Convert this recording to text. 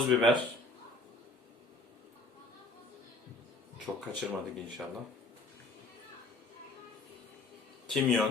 Biber. Çok kaçırmadık inşallah. Kimyon.